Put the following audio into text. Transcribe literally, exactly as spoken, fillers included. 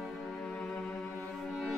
(no speech)